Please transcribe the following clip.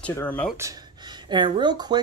To the remote. And real quick,